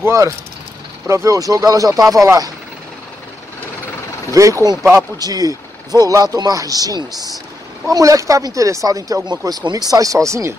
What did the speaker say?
Agora, pra ver o jogo, ela já tava lá. Veio com um papo de vou lá tomar gins. Uma mulher que tava interessada em ter alguma coisa comigo sai sozinha.